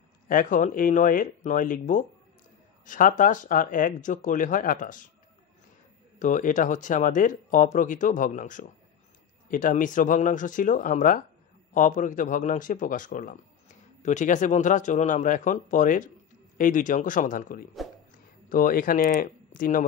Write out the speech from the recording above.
এখন এই 9-এর 9 লিখব, 27 আর 1 যোগ করলে হয় 28। তো এটা হচ্ছে আমাদের অপ্রকৃত ভগ্নাংশ। এটা মিশ্র ভগ্নাংশ ছিল, আমরা অপ্রকৃত ভগ্নাংশে প্রকাশ করলাম। তো ঠিক আছে বন্ধুরা, চলুন আমরা এখন পরের এই দুইটি অঙ্ক সমাধান করি। তো এখানে 3 নম্বর।